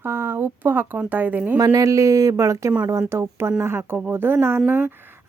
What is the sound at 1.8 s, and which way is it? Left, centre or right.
Speech, right.